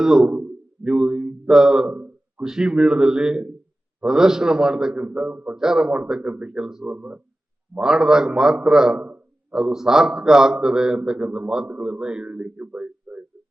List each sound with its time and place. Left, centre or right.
0.0 s a man's voice: centre
6.9 s speech: centre
7.8 s a man's voice: centre
9.0 s a sound: centre
9.6 s a man's voice: centre